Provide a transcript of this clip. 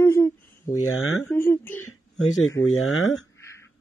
Kuya? Ay, say kuya?